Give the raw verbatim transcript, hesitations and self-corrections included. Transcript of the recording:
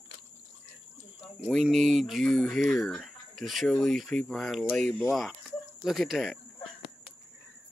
We need you here to show these people how to lay block. Look at that.